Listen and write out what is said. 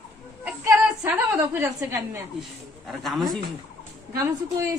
একেবারে সাদা মাদা করে আছে গাম্মা। আর গামাছি। গামাছি কই?